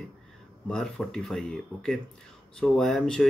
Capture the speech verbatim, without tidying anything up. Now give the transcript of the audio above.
bar forty-five A. Okay, so why I am showing